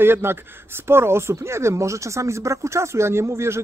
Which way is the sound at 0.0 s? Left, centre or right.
Right.